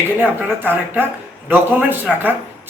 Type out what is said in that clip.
এখানে আপনারা তার একটা ডকুমেন্টস রাখার।